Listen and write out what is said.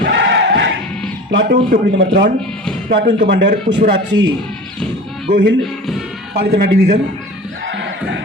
Platoon ટુકડી number 3, platoon commander Pushparajsinh Gohil, Palitana division.